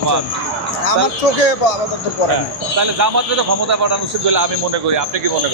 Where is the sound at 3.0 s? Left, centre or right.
Right.